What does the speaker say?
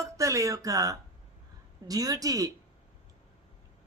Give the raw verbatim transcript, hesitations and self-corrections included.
ప్రవక్తల యొక్క డ్యూటీ.